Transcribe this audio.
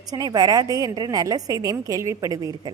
பிரச்சனை வராது என்று நல்ல செய்தியும் கேள்விப்படுவீர்கள்.